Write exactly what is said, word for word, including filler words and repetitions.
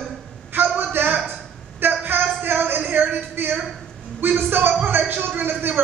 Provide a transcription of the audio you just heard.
How to adapt that passed down inherited fear we bestow upon our children if they were.